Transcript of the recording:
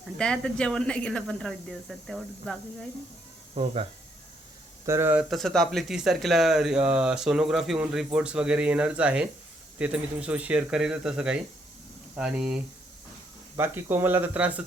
आणि त्यात जेवण नाही गेलं 15-20 दिवसात, तेवढं, बाकी काही नाही. हो का? तर तसं तर आपले 30 तारखेला सोनोग्राफी होऊन रिपोर्ट्स वगैरे येणारच आहे, ते तर मी तुमच्यासोबत शेअर करेल तसं काही. आणि बाकी कोमलला तर त्रास.